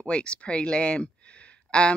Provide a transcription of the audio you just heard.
weeks pre-lamb.